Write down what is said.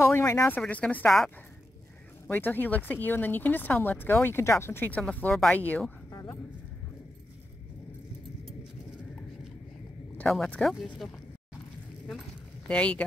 Pulling right now, so we're just going to stop. Wait till he looks at you, and then you can just tell him, let's go. Or you can drop some treats on the floor by you. Tell him, let's go. There you go.